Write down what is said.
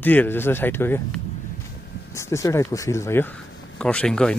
नदीहरू जस्तो साइडको क्या, त्यस्तो टाइपको फिल भयो खरसाङको होइन।